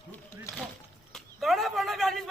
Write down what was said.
Guard of honor.